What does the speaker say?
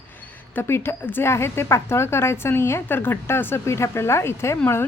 तर पीठ जे आहे ते पातळ करायचं नाही आहे, तर घट्ट असं पीठ आपल्याला इथे मळून.